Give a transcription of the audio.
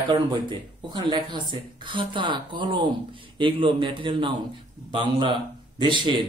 ব্যাকরণ বইতে, ওখানে লেখা আছে খাতা, কলম, এগুলো ম্যাটেরিয়াল নাউন। বাংলাদেশের।